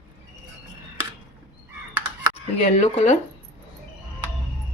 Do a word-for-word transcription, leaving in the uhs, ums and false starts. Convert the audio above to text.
Yellow colour.